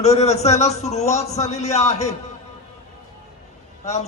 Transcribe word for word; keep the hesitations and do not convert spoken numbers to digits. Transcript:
रचायला सुरुवात झालेली आहे.